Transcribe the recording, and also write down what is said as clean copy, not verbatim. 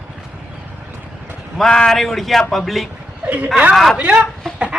મારી ઉડખી આ પબ્લિક. હે, વાપર્યો?